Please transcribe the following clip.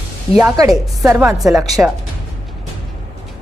याकडे सर्वांचं लक्ष.